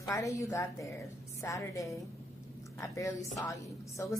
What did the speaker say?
Friday you got there. Saturday, I barely saw you. So it was